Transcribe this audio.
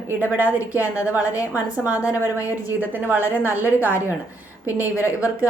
ഇടപെടാതിരിക്കുക എന്നത് വളരെ മനസ്സമാധാനപരമായ ഒരു ജീവിതത്തിന് വളരെ നല്ലൊരു കാര്യമാണ്. പിന്നെ ഇവർക്ക്